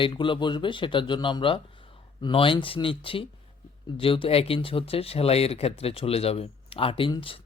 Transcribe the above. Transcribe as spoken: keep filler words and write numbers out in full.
প্লেটগুলো বসবে সেটার জন্য আমরা নয় ইঞ্চ নিচ্ছি, যেহেতু এক ইঞ্চ হচ্ছে সেলাইয়ের ক্ষেত্রে চলে যাবে, আট ইঞ্চ।